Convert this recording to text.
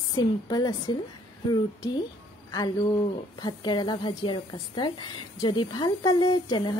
Simple আছিল, ৰুটি, আলু ভাতকেৰেলা ভাজি আৰু কাষ্টাৰ্ড। যদি ভাল পালে তেনেহ'লে।